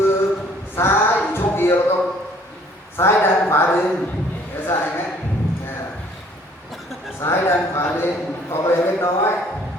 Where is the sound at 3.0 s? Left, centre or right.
Left.